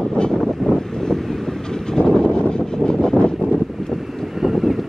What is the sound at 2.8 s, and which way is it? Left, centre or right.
Vehicle, centre.